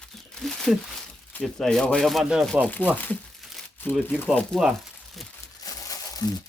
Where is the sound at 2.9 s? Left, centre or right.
Left.